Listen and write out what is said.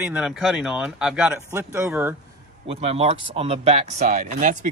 That I'm cutting on, I've got it flipped over with my marks on the back side, and that's